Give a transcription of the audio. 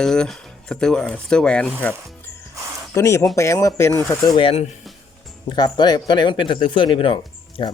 สเตอร์แหวนครับ ตัวนี้ผมแปลงมาเป็นสเตอร์แหวน นะครับตอนแรกมันเป็นสเตอร์เฟืองนี่พี่น้องครับ